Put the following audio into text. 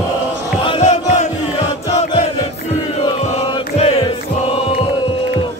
Alemannia Tabellenführer, TSV.